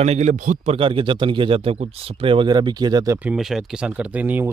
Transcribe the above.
के लिए बहुत प्रकार के जतन किए जाते हैं, कुछ स्प्रे वगैरह भी किए जाते हैं। अफीम में शायद किसान करते नहीं है।